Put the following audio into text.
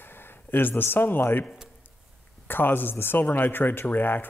is the sunlight causes the silver nitrate to react